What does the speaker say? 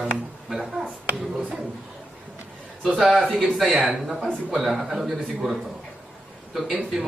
Malakas. Tutusin. So sa SEA Games na yan, napansin ko lang, at alam niyo rin siguro to, itong infamous